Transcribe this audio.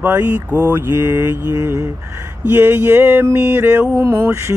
Baiko yeye yeye mire umushi.